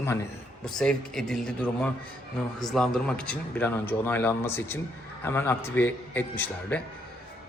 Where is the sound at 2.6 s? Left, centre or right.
Centre.